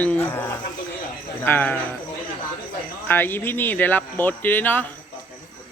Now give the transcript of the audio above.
EP นี้ได้รับบทอยู่เลยเนาะ